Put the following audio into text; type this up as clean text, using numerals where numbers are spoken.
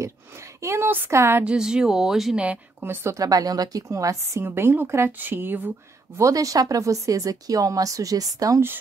E nos cards de hoje, né, como eu estou trabalhando aqui com um lacinho bem lucrativo, vou deixar para vocês aqui, ó, uma sugestão de